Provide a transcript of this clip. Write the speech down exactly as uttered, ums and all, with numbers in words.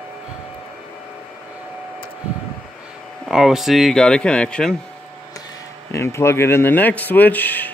Obviously you got a connection. And plug it in the next switch.